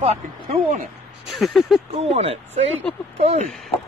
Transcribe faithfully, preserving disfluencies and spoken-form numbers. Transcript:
Fucking poo on it. Poo on it. See? Poo.